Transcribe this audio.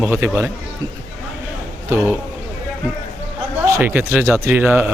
হতে পারে। তো সেই ক্ষেত্রে যাত্রীরা